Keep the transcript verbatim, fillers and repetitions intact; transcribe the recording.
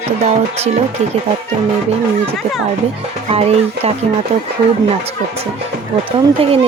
দেওয়া হচ্ছিল, কে কে তত্ত্ব নেবে, নিয়ে যেতে পারবে। আর এই কাকিমা তো খুব নাচ করছে প্রথম থেকে।